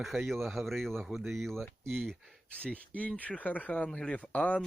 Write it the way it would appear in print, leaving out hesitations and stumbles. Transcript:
Михаїла, Гавриїла, Гудиїла і всіх інших архангелів,